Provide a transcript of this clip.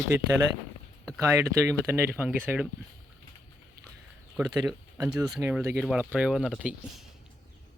ഇപ്പോൾ ഈ തല കായെടുത്ത് കഴിയുമ്പോൾ തന്നെ ഒരു ഫംഗിസൈഡും കൊടുത്തൊരു 5 ദിവസം കഴിയുമ്പോഴത്തേക്ക് ഒരു വളപ്രയോഗം നടത്തി.